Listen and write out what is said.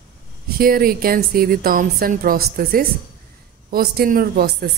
Here you can see the Thompson prosthesis, Austin-Moore prosthesis.